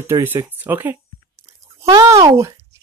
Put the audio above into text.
30 seconds. Okay. Wow!